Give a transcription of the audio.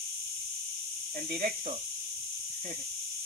En directo.